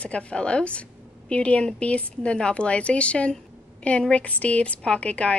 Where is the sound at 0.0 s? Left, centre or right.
Left.